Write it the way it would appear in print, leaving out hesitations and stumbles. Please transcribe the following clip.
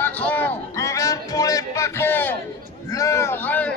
Macron gouverne pour les patrons. Le.